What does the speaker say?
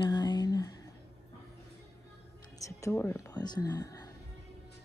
It's adorable, isn't it?